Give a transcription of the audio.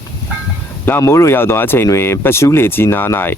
လာမိုးတို့ရောက်သွားချိန်တွင်ပရှူးလေကြီးနား၌